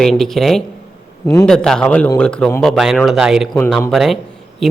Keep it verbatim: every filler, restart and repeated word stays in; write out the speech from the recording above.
வேண்டிக்கிறேன். இந்த தகவல் உங்களுக்கு ரொம்ப பயனுள்ளதாக இருக்கும்னு நம்புகிறேன்.